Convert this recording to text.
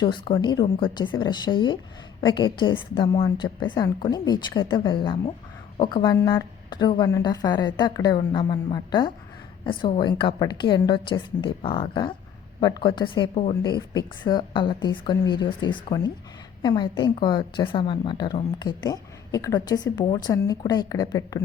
చూసుకొని రూమ్కి వచ్చేసి ఫ్రెష్ అయ్యి వెకేట్ చేద్దాము అని చెప్పేసి అనుకుని బీచ్కి అయితే వెళ్ళాము. ఒక 1 hour to 1.5 hour అయితే అక్కడే ఉన్నామన్నమాట. సో ఇంకా అప్పటికి ఎండ వచ్చేసింది బాగా. బట్ కొంచెంసేపు ఉండి పిక్స్ అలా తీసుకొని, వీడియోస్ తీసుకొని మేమైతే ఇంకో వచ్చేసామన్నమాట రూమ్కి అయితే. ఇక్కడ వచ్చేసి బోట్స్ అన్నీ కూడా ఇక్కడే.